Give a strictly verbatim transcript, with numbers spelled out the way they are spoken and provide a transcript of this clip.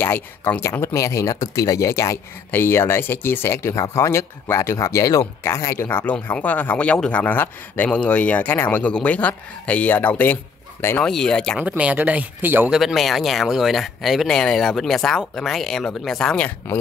Chạy, còn chẵn vít me thì nó cực kỳ là dễ chạy. Thì Lễ sẽ chia sẻ trường hợp khó nhất và trường hợp dễ luôn, cả hai trường hợp luôn, không có không có giấu trường hợp nào hết, để mọi người cái nào mọi người cũng biết hết. Thì đầu tiên để nói gì chẵn vít me trước đây. Thí dụ cái vít me ở nhà mọi người nè, đây vít me này là vít me sáu, cái máy của em là vít me sáu nha mọi.